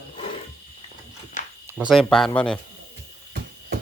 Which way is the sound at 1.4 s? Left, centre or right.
Left.